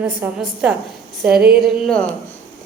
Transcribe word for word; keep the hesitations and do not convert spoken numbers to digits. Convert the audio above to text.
సంస్థ శరీరంలో.